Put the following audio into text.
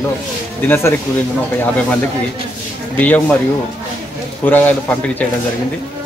దినసరి కూలీలను ఒక 50 మందికి బియ్యం మరియు కూరగాయలు పంపిణీ చేయడం జరిగింది.